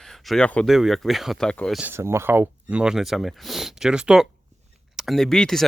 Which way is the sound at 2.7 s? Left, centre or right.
Right.